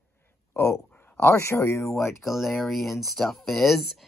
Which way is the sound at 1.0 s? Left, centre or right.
Left.